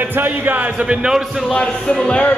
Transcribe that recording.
I tell you guys, I've been noticing a lot of similarities.